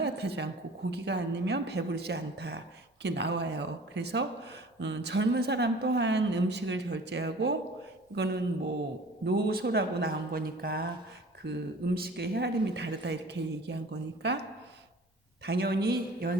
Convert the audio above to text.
하지 않고 고기가 아니면 배부르지 않다 이렇게 나와요. 그래서 젊은 사람 또한 음식을 절제하고 이거는 뭐 노소라고 나온 거니까 그 음식의 헤아림이 다르다 이렇게 얘기한 거니까 당연히.